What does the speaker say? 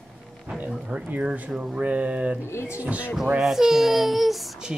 And her ears are red. She's scratching.